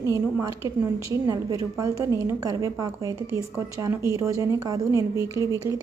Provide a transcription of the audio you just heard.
నేను మార్కెట్ నుంచి 40 రూపాయలతో నేను కరివేపాకు అయితే తీసుకొచ్చాను. ఈ రోజనే కాదు, నేను వీక్లీ వీక్లీ.